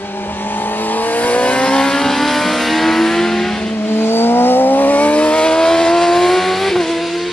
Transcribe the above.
(no speech)